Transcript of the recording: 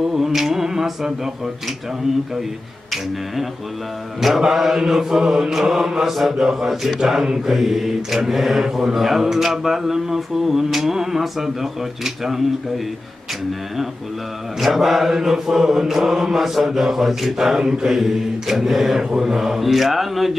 Nu masa dox ci tànk yi te neexu la. Nga baal nu fu nu masa dox ci tànk yi te neexu la. Yàlla bal nu fu nu masa dox ci tànk yi te neexu la. Nga baal nu fu nu masa dox ci tànk yi te neexu la. Yaa nu.